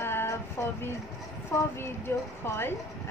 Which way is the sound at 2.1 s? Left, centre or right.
Left.